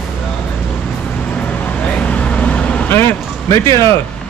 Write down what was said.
哎，没电了。